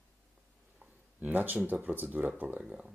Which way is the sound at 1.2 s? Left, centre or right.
Right.